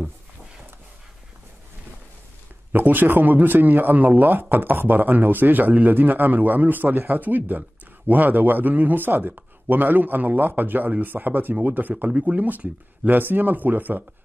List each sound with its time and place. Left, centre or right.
2.7 s speech: right